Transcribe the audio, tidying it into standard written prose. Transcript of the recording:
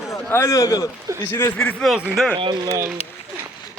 Hadi bakalım. İşin esprisi de olsun değil mi? Allah Allah.